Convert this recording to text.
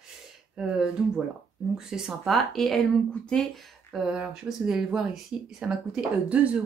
Donc voilà, donc c'est sympa. Et elles m'ont coûté, alors je sais pas si vous allez le voir ici, ça m'a coûté 2,50 €.